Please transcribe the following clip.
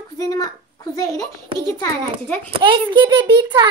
Kuzenim Kuzey de iki tane açacak. Ezgi de bir tane.